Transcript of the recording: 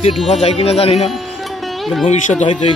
ঢোকা যায় কিনা জানি না, ভবিষ্যতে হয়তো।